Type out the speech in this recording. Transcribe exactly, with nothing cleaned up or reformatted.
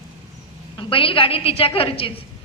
बैलगाडी तिच्या घरचीच.